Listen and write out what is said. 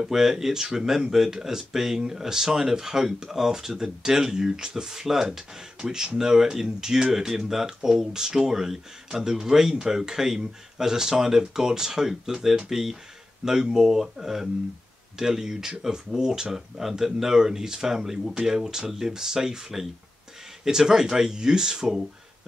Where it's remembered as being a sign of hope after the deluge, the flood, which Noah endured in that old story. And the rainbow came as a sign of God's hope that there'd be no more deluge of water and that Noah and his family would be able to live safely. It's a very, very useful